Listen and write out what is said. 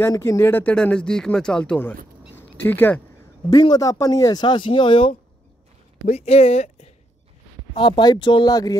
यानी कि नेड़े तेड़े नज़दीक में चालतो होना है, ठीक है। बिंगो तो अपन ये एहसास ये होयो भाई ए आ पाइप चोन लाग रही।